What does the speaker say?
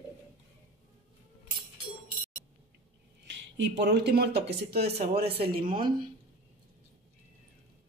Y por último, el toquecito de sabor es el limón.